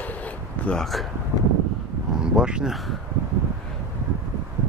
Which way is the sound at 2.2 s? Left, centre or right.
Centre.